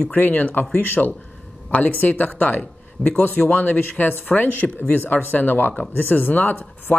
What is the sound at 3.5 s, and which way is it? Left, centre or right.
Speech, left.